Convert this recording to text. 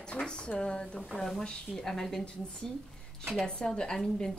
Tous, donc moi je suis Amal Bentounsi, je suis la sœur de Amine.